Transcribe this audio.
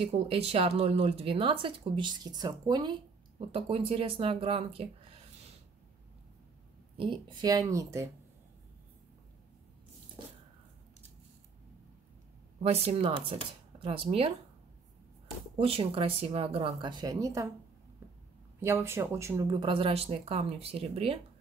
Артикул HR0012, кубический цирконий. Вот такой интересной огранки. И фианиты. 18 размер. Очень красивая огранка фианита. Я вообще очень люблю прозрачные камни в серебре.